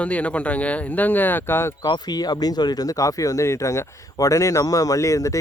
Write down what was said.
வந்து என்ன பண்ணுறாங்க, இந்தாங்க அக்கா காஃபி அப்படின்னு சொல்லிட்டு வந்து காஃபியை வந்து நீட்டுறாங்க. உடனே நம்ம மல்லி இருந்துட்டு,